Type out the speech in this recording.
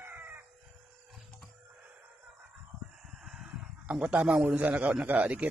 Ang patama mo dun sa nakadikit.